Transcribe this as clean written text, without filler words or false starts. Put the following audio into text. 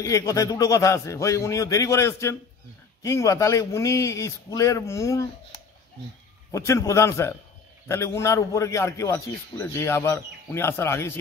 এই কথায় দুটো কথা আছে, হয় উনিও দেরি করে এসছেন, কিংবা তাহলে উনি এই স্কুলের মূল হচ্ছেন প্রধান স্যার, তাহলে উনার উপরে কি আর কেউ আছে স্কুলে যে আবার উনি আসার আগেই?